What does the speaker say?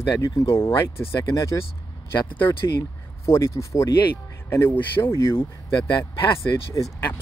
That you can go right to 2nd Esdras chapter 13, 40 through 48, and it will show you that that passage is